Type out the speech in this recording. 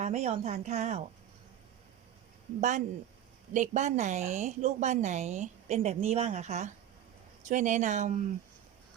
ไม่ยอมทานข้าว บ้าน เด็กบ้านไหน ลูกบ้านไหนเป็นแบบนี้บ้างอะคะ ช่วยแนะนำ